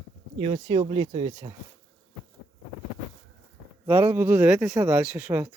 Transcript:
І оці облітуються. Зараз буду дивитися далі, що.